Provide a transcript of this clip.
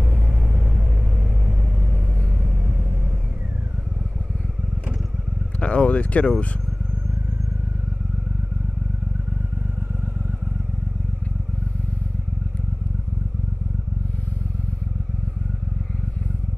Uh-oh, there's kiddos.